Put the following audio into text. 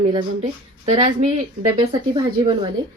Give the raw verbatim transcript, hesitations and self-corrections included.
मीला झांबरे. तर आज मी डब्यासाठी भाजी बनवाले.